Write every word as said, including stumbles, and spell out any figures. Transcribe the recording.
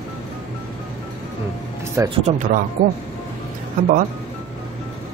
음, 됐어요. 초점 돌아왔고 한번.